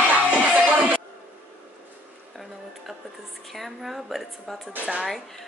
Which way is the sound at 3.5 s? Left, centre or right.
Centre.